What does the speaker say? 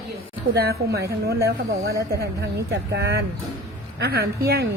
ครูดาครูใหม่ทางโน้นแล้วเขาบอกว่าแล้วแต่ทางนี้จัดการ อาหารเที่ยง